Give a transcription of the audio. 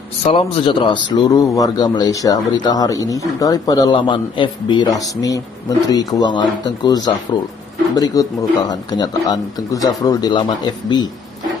Salam sejahtera seluruh warga Malaysia. Berita hari ini daripada laman FB rasmi Menteri Kewangan Tengku Zafrul. Berikut merupakan kenyataan Tengku Zafrul di laman FB.